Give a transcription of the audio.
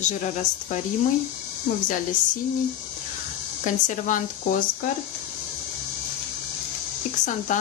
Жирорастворимый, мы взяли синий, консервант Косгард и ксантан.